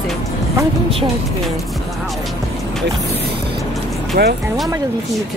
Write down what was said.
I don't trust them. Wow. Well. And why am I just looking at